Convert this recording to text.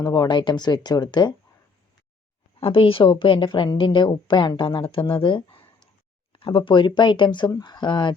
Board items വെച്ച് കൊടുത്ത്. അപ്പോൾ ഈ ഷോപ്പ് എന്റെ ഫ്രണ്ടിന്റെ ഉപ്പയാണ് കേട്ടോ നടത്തുന്നത്. അപ്പോൾ പൊരിപ്പ് ഐറ്റംസും.